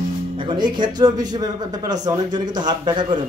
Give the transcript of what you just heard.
এখন এই ক্ষেত্রেও বেশি ব্যাপার আছে, অনেকজনে কিন্তু হাত ব্যাকা করে।